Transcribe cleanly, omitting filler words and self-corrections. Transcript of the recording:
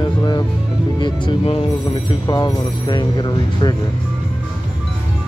Left. If we get two moons, I mean two claws on the screen, we get a re-trigger.